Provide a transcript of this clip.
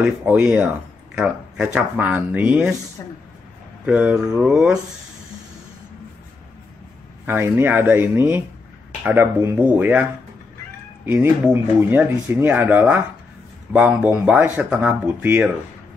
Olive oil, kecap manis, terus nah ini ada bumbu ya. Ini bumbunya di sini adalah bawang bombay setengah butir.